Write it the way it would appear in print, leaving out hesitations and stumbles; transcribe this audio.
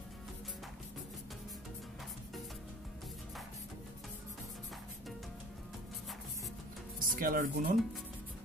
Scalar গুণন।